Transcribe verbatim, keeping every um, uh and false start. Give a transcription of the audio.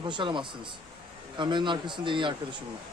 Başaramazsınız. Kameranın arkasında en iyi arkadaşım var.